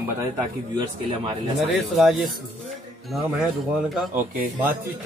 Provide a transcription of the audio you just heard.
बता दें ताकि व्यूअर्स के लिए हमारे लिए नरेश राजेश नाम है दुकान का। ओके। बातचीत।